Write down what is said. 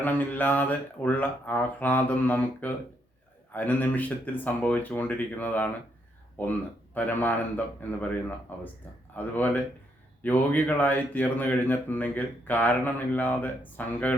കാരണമില്ലാതെ ഉള്ള ആഹ്ലാദം നമുക്ക് അനുനിമിഷത്തിൽ സംഭവിച്ചുകൊണ്ടിരിക്കുന്നതാണ് ഒന്ന് പരമാനന്ദം എന്ന് പറയുന്ന അവസ്ഥ. അതുപോലെ യോഗികളായി തീർന്നു കഴിഞ്ഞിട്ടുണ്ടെങ്കിൽ കാരണമില്ലാതെ.